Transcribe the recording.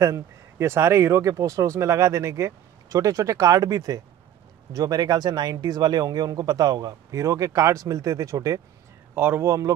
ये सारे हीरो के पोस्टर उसमें लगा देने के। छोटे छोटे कार्ड भी थे, जो मेरे ख्याल से 90s वाले होंगे उनको पता होगा, हीरो के कार्ड्स मिलते थे छोटे, और वो हम लोग।